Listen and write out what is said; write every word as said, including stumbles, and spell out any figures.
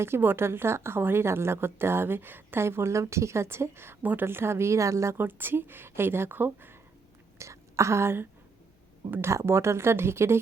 নাকি মটনটা আমারই রান্না করতে হবে। তাই বললাম ঠিক আছে, মটনটা আমিই রান্না করছি। এই দেখো, আর মটনটা ঢেকে ঢেকে।